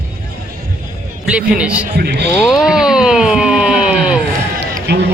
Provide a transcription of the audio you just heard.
Play finish. O.